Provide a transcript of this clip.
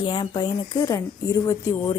என் பையனுக்கு 21.